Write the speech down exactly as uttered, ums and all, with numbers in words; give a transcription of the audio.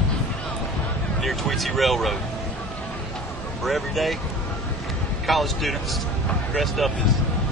Near Tweetsie Railroad. For every day, college students dressed up as